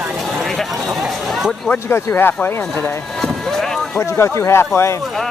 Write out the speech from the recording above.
Yeah. What did you go through halfway in today? What did you go through halfway?